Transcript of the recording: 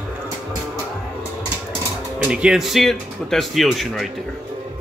And you can't see it, but that's the ocean right there.